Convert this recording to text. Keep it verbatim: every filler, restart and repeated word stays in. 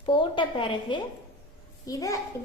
போட்ட பிறகு இதை.